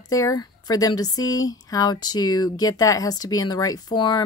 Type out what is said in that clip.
There for them to see how to get that. It has to be in the right form.